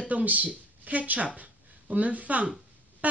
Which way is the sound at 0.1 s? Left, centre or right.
Right.